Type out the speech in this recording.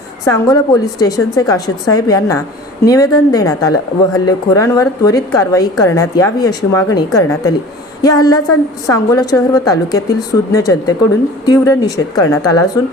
Sangola police स्टेशनचे काशीद साहेब यांना निवेदन देण्यात आलं व हल्लेखोरांवर त्वरित कारवाई करण्यात यावी अशी मागणी करण्यात आली. या हल्ल्याचा सांगोला शहर व तालुक्यातील सुज्ञ जनतेकडून तीव्र निषेध करण्यात आला असून.